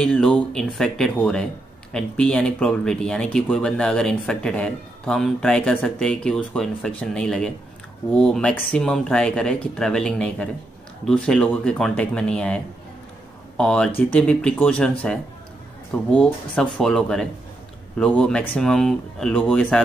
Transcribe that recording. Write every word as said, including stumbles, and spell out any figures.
लोग इन्फेक्टेड हो रहे हैं, एंड पी यानी प्रोबेबिलिटी, यानी कि कोई बंदा अगर इन्फेक्टेड है तो हम ट्राई कर सकते हैं कि उसको इन्फेक्शन नहीं लगे, वो मैक्सिमम ट्राई करे कि ट्रैवलिंग नहीं करे, दूसरे लोगों के कांटेक्ट में नहीं आए, और जितने भी प्रिकॉशंस है तो वो सब फॉलो करे, लोगों मैक्सिमम लोगों के साथ।